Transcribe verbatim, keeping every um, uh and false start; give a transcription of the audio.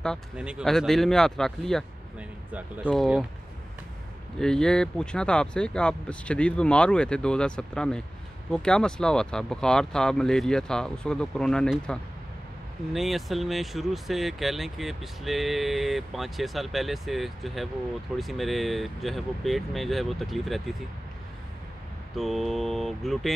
नहीं नहीं, कोई ऐसे दिल में हाथ रख लिया। नहीं नहीं, तो ये पूछना था आपसे कि आप शदीद बीमार हुए थे दो हज़ार सत्रह में, वो क्या मसला हुआ था? बुखार था, मलेरिया था? उस वक्त तो कोरोना नहीं था। नहीं, असल में शुरू से कह लें कि पिछले पाँच छः साल पहले से जो है वो थोड़ी सी मेरे जो है वो पेट में जो है वो तकलीफ़ रहती थी, तो ग्लूटेन।